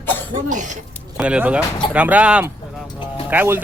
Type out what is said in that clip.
झाले बघा. राम राम. काय बोलता?